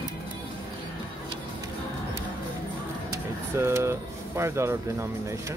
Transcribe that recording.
It's a $5 denomination.